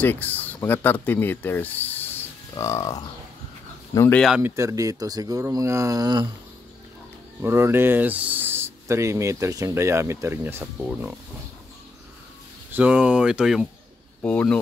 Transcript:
6, mga 30 meters. Nung diameter dito, siguro mga more or less 3 meters yung diameter niya sa puno. So, ito yung puno.